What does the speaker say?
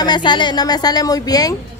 No me sale muy bien.